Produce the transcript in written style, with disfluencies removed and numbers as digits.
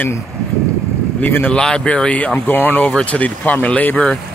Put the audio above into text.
Leaving the library, I'm going over to the Department of Labor.